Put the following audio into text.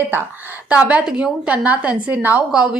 ताब्यात घेऊन त्यांना त्यांचे नाव, गाव.